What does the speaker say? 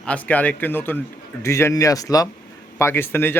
আজকে আরেকটি নতুন ডিজাইন নিয়ে আসলাম, পাকিস্তানি।